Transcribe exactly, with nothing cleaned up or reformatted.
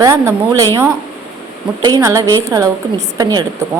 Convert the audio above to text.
இப்போ அந்த மூளையும் முட்டையும் நல்லா வேகிற அளவுக்கு மிக்ஸ் பண்ணி எடுத்துக்குவோம்.